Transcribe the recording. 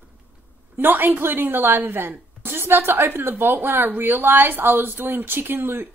Not including the live event. I was just about to open the vault when I realized I was doing chicken loot.